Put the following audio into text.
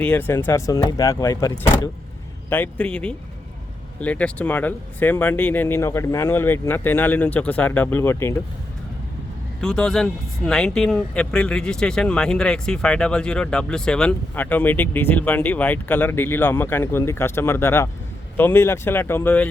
Rear sensors ఉన్నాయి, back wiper ఇచ్చిండు. Type 3 ఇది, latest model. Same బండి నేను నిన్న ఒకటి మాన్యువల్ పెట్టిన, తెనాలి నుంచి ఒకసారి డబ్బులు కొట్టిండు. 2019 April registration, Mahindra XUV 500 W7 automatic diesel బండి, వైట్ కలర్, ఢిల్లీలో అమ్మకానికి ఉంది. కస్టమర్ ధర 9,90,000.